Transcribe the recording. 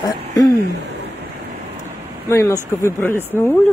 Мы немножко выбрались на улицу.